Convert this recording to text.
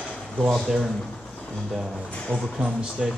Go out there and overcome mistakes.